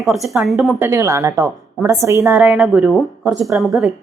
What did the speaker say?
കുറച്ച് കണ്ടുമുട്ടലുകളാണ് കേട്ടോ. നമ്മുടെ ശ്രീനാരായണ ഗുരുവും കുറച്ച് പ്രമുഖ